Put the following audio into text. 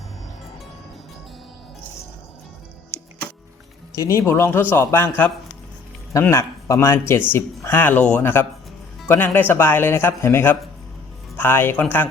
ทีนี้ผมลองทดสอบบ้างครับ น้ำหนักประมาณ 75 โลนะครับ ก็นั่งได้สบายเลยนะครับ เห็นไหมครับ พายค่อนข้าง